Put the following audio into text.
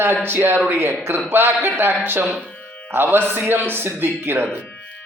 நாச்சியாருடைய கிருபா கட்டாட்சம் அவசியம் சித்திக்கிறது.